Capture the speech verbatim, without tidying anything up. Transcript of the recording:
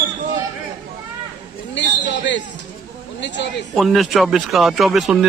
उन्नीस चौबीस, उन्नीस चौबीस, उन्नीस चौबीस का चौबीस उन्नीस।